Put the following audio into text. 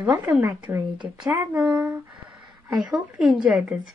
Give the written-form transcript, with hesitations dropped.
Welcome back to my YouTube channel. I hope you enjoyed this.